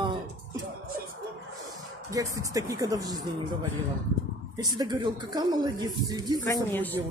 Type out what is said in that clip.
Я, кстати, так никогда в жизни не говорила. Я всегда говорила, какая молодец, следит за собой.